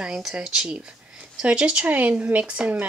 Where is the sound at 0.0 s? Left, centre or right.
Centre; by 2.4 s right.